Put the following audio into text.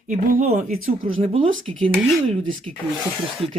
І було, і цукру ж не було, скільки не їли люди, скільки цукру, скільки.